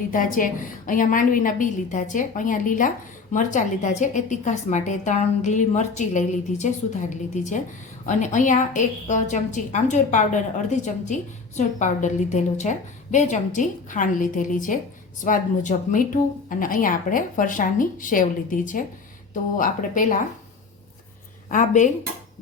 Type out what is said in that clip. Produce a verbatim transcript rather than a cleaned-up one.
લીધા છે, અહીંયા માંડવીના બી લીધા છે, અહીંયા લીલા મરચાં લીધા છે. એ તીખાસ માટે ત્રણ લીલી મરચી લઈ લીધી છે, સુધારી લીધી છે. અને અહીંયા એક ચમચી આમચૂર પાવડર, અડધી ચમચી સૂંઠ પાવડર લીધેલો છે, બે ચમચી ખાંડ લીધેલી છે, સ્વાદ મુજબ મીઠું અને અહીંયા આપણે ફરસાણની સેવ લીધી છે. તો આપણે પહેલાં આ બે.